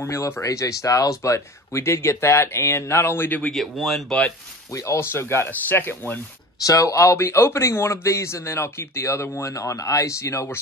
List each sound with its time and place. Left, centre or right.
0.0 s speech: left
3.3 s speech: left
3.7 s speech: centre
4.7 s speech: left
5.1 s speech: left
5.5 s speech: left
6.6 s speech: left